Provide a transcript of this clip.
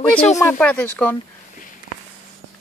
Where's all my brothers gone?